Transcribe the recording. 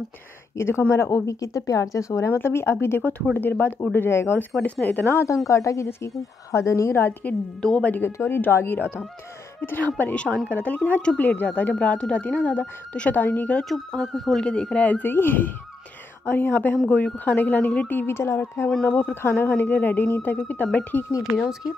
ये देखो हमारा ओवी कितने प्यार से सो रहा है, मतलब ये अभी देखो थोड़ी देर बाद उड़ जाएगा। और उसके बाद इसने इतना आतंक काटा कि जिसकी कोई हद नहीं। रात के 2 बज गए थे और ये जाग ही रहा था, इतना परेशान कर रहा था। लेकिन हाँ चुप लेट जाता है, जब रात हो जाती है ना ज़्यादा तो शैतानी नहीं कर रहा, चुप आंखें खोल के देख रहा है ऐसे ही। और यहाँ पे हम गोयू को खाना खिलाने के लिए टीवी चला रखा है, वरना वो फिर खाना खाने के लिए रेडी नहीं था क्योंकि तबीयत ठीक नहीं थी ना उसकी।